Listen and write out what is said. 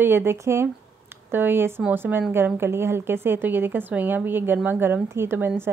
तो ये देखें, तो ये समोसे मैंने गर्म कर लिए हल्के से। तो ये देखें सेवइयाँ भी ये गर्मा गर्म थी, तो मैंने।